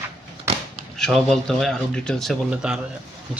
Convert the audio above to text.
সহ বলতে হয়, আরও ডিটেলসে বললে তার।